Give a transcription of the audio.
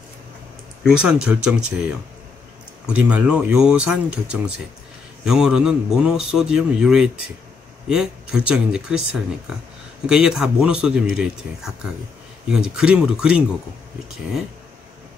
요산 결정체예요. 우리말로 요산 결정체. 영어로는 monosodium urate의 결정이 이제 크리스탈이니까. 그러니까 이게 다 monosodium urate예요, 각각이. 이건 이제 그림으로 그린 거고, 이렇게.